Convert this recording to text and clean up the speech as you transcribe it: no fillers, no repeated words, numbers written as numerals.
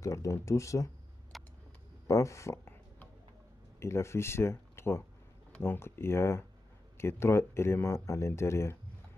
Gardons tous. Paf, il affiche 3. Donc il n'y a que 3 éléments à l'intérieur.